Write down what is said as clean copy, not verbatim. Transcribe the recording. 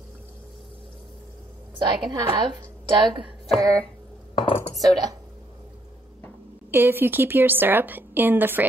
So I can have Doug fir soda. If you keep your syrup in the fridge,